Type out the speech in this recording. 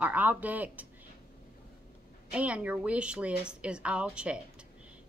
Are all decked and your wish list is all checked.